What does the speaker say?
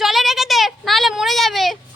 জলে রেখে দে, নাহলে মরে যাবে।